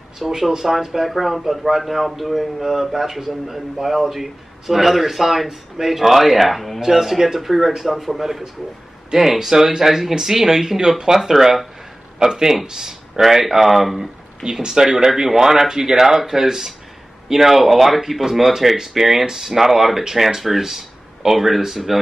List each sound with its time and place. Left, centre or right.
0.3 s speech: centre
13.9 s speech: right